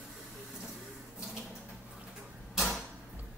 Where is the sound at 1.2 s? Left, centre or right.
Centre.